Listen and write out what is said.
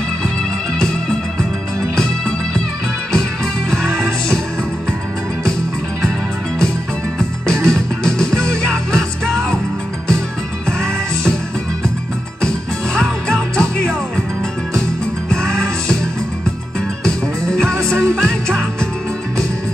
New York, Moscow. Hong Kong, Tokyo. Paris and Bangkok.